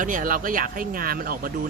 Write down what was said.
เนี่ยเราก็อยากให้งานมันออกมาดู